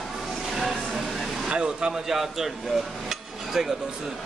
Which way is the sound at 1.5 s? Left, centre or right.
Right.